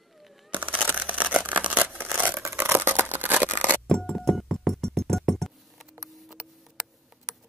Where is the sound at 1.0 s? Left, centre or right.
Right.